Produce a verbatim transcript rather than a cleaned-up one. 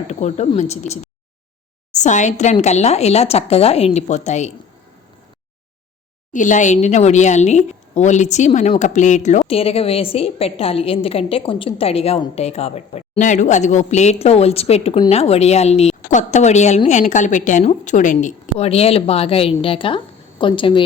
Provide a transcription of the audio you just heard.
పట్టుకోవటం మంచిది. సాయంత్రానికల్లా ఇలా చక్కగా ఎండిపోతాయి. ఇలా ఎండిన వడియాల్ని ఒలిచి మనం ఒక ప్లేట్లో తిరగవేసి పెట్టాలి, ఎందుకంటే కొంచెం తడిగా ఉంటాయి కాబట్టి. నాడు అదిగో ప్లేట్లో ఒలిచి పెట్టుకున్న వడియాల్ని, కొత్త వడియాలను వెనకాల పెట్టాను చూడండి. వడియాలు బాగా ఎండాక కొంచెం.